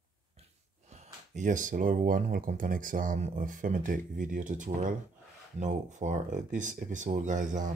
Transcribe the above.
Yes, hello everyone, welcome to next Femitech video tutorial. Now for this episode, guys,